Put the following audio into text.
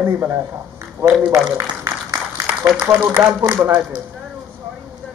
नहीं बनाया था, वर्ली बांद्रा 55 उड्डान पुल बनाए थे।